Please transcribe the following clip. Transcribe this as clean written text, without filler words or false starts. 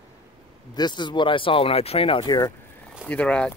This is what I saw when I trained out here, either at